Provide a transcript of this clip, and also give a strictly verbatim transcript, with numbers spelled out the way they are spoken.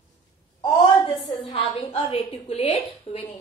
All this is having a reticulate venation.